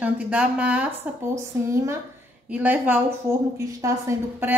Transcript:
Da massa por cima e levar ao forno que está sendo pré.